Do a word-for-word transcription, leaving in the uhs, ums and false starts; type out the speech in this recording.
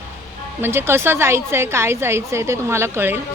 म्हणजे कसं जायचं आहे, काय जायचं आहे ते तुम्हाला कळेल.